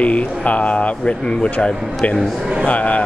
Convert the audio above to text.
Written, which I've been